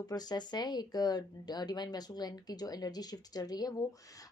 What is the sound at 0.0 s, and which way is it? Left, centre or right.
Speech, left.